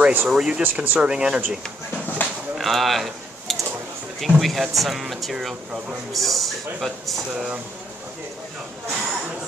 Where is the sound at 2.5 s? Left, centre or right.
Centre.